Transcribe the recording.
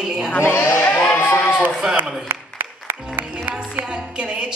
More than friends, we're family. Le doy gracias, que de hecho